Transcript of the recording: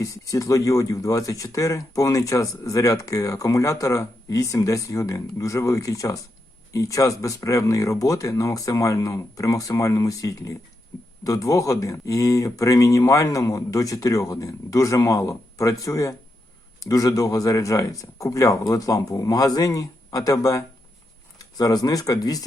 Світлодіодів 24, повний час зарядки акумулятора 8-10 годин. Дуже великий час. І час безперервної роботи при максимальному світлі до 2 годин і при мінімальному до 4 годин. Дуже мало працює, дуже довго заряджається. Купляв LED-лампу в магазині АТБ. Зараз знижка 200.